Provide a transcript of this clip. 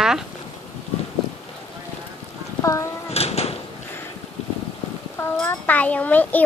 เพราะว่าปลายังไม่อิ่ม